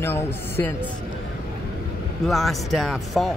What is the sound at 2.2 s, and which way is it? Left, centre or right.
Speech, centre.